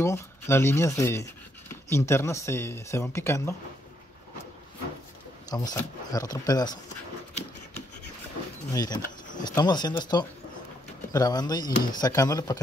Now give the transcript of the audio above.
Las líneas de internas se van picando. Vamos a agarrar otro pedazo. Miren, estamos haciendo esto grabando y sacándole para que